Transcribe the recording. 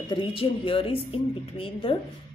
The region here is in between the